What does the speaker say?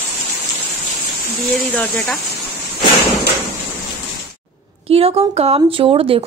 দিয়ে দিই দরজাটা। কীরকম কাম চোর দেখুন।